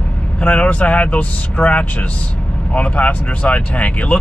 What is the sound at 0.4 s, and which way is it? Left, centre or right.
Speech, left.